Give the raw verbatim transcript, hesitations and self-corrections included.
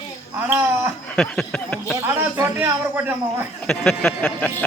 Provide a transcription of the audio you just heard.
ஆனா ஆனா சொட்டையும் அவரை கோட்டையும் அவன்.